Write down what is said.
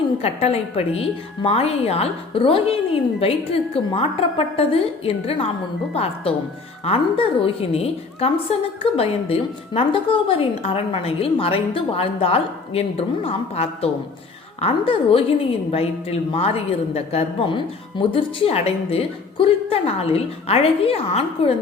கட்டளைப்படி மாயையால் ரோகிணியின் வயிற்றிற்கு மாற்றப்பட்டது என்று நாம் முன்பு பார்த்தோம். அந்த ரோகிணி கம்சனுக்கு பயந்து நந்தகோபரின் அரண்மனையில் மறைந்து வாழ்ந்தாள் என்றும் நாம் பார்த்தோம். அந்த ரோகிணியின் வயிற்றில் மாறியிருந்த கர்ப்பம் முதிர்ச்சி அடைந்து குறித்த நாளில் அழகிய ஆண் குழந்தை.